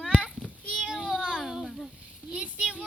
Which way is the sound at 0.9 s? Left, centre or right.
Centre.